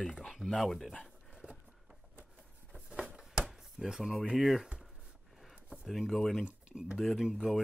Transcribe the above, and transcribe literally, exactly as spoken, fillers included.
There you go. Now it did. This one over here didn't go in. Didn't go in.